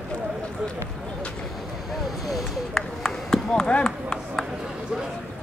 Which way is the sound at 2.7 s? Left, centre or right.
Centre.